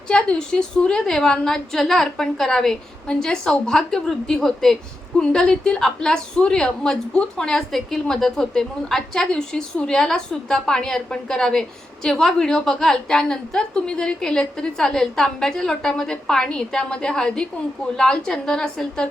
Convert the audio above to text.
आजच्या दिवशी सूर्यदेवांना जल अर्पण करावे, म्हणजे सौभाग्यवृद्धी होते. कुंडलीतील आपला सूर्य मजबूत होण्यास देखील मदत होते. म्हणून आजच्या दिवशी सूर्याला सुद्धा पाणी अर्पण करावे. जेव्हा व्हिडिओ बघाल त्यानंतर तुम्ही जरी केले तरी चालेल. तांब्याच्या लोटामध्ये पाणी, त्यामध्ये हळदी कुंकू, लाल चंदन असेल तर.